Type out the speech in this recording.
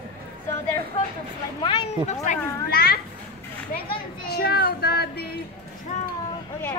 So their hoof looks like mine looks like it's black. Megan's is Ciao, Daddy. Ciao. Okay.